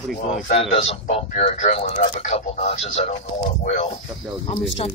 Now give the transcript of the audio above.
Well, if that doesn't bump your adrenaline up a couple notches, I don't know what will. Almost.